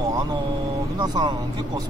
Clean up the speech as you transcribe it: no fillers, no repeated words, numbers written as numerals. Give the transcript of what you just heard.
皆さん結構ス